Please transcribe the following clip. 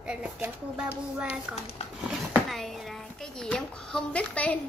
Đây là kẹo Hubba Bubba, còn cái này là cái gì em không biết tên.